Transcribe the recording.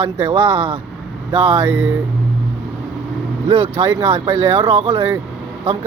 แต่ว่าได้ เลิกใช้งานไปแล้วเราก็เลยทำ